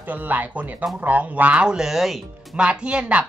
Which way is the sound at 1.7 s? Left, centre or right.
Centre.